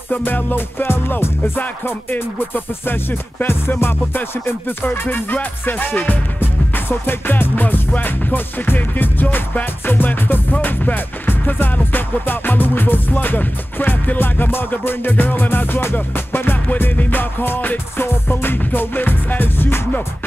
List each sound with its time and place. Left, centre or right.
0.1 s music: left